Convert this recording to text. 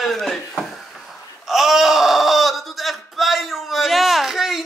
Nee. Oh, dat doet echt pijn, jongen. Ja. Je scheen.